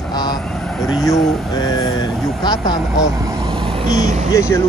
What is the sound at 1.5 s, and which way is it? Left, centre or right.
Speech, centre.